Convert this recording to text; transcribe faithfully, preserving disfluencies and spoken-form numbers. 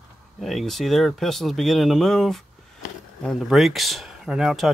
Yeah, you can see there the piston's beginning to move and the brakes are now touching.